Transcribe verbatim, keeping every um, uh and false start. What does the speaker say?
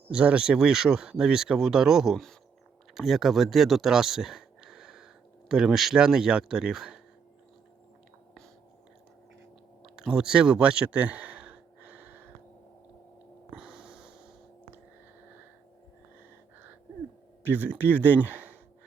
Зараз я вийшов на військову дорогу, яка веде до траси Перемишляни-Якторів. А оце ви бачите пів, південь.